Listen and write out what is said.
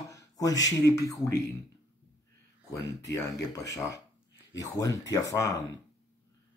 quand seri piculin. Quanti ann gh'è passà e quanti afan!